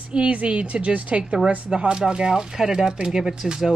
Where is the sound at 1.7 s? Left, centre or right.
Right.